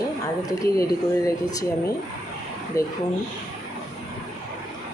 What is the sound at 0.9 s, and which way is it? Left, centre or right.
Speech, centre.